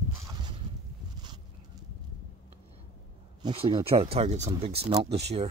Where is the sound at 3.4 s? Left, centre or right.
Right.